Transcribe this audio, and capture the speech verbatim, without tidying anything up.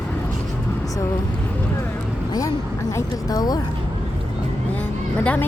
So, ayan, ang Eiffel Tower. Ayan, madami.